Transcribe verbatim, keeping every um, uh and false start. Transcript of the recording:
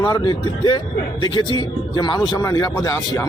ওনার নেতৃত্বে দেখেছি যে মানুষ আমরা নিরাপদে আছি।